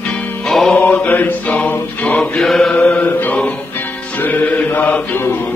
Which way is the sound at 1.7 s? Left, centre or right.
Left.